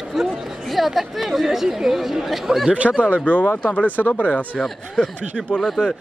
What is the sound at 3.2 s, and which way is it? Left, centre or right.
Speech, left.